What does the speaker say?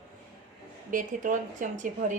2થી 3 ચમચી ભરી.